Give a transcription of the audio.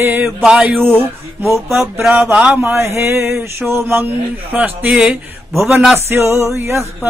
वायु मुपब्रवामहे सोमं स्वस्ति भुवनस्य।